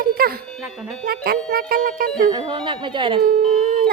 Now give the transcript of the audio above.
รักกันนะ รักกัน รักกัน รักกัน เอาท้องรักแม่จ้อยนะ